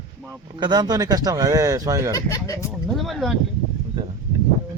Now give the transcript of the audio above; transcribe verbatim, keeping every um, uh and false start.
ఒక్కదాంతో కష్టం అదే స్వామి గారు. ఉన్నది మరి దాంట్లో. అంతేనా?